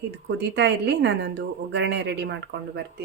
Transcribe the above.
ಇದು ಕುದೀತಾ ಇರಲಿ, ನಾನೊಂದು ಒಗ್ಗರಣೆ ರೆಡಿ ಮಾಡಿಕೊಂಡು ಬರ್ತೀನಿ.